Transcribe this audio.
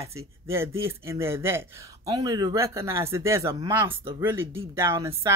They're this and they're that, only to recognize that there's a monster really deep down inside.